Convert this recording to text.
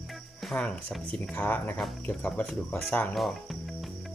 ห้างสรรพสินค้านะครับ เกี่ยวกับวัสดุก่อสร้างก็